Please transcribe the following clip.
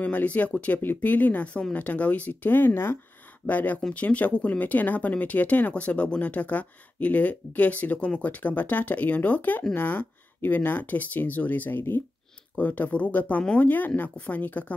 Nimemalizia kutia pilipili na thum na tangawizi tena. Baada ya kumchemsha kuku nimetia, na hapa nimetia tena kwa sababu nataka ile gesi iliyokuwa katika mbatata iondoke na iwe na testi nzuri zaidi. Kwa hiyo utavuruga pamoja na kufanyika kama.